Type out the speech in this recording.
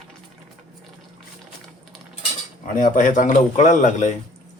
आणि आता हे चांगलं उकळायला लागलंय.